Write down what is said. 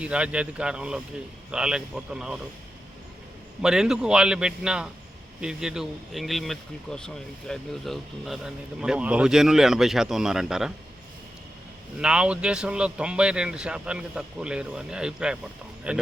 రాజ్యాధికారంలోకి రాలేకపోతున్నారు. మరి ఎందుకు వాళ్ళు పెట్టిన పిరికెడు ఎంగిల్ మెతుకుల కోసం ఇట్లా ఎందుకు చదువుతున్నారు అనేది మనం బహుజనులు 80% ఉన్నారంటారా? నా ఉద్దేశంలో 92% తక్కువ లేరు అని అభిప్రాయపడతాం.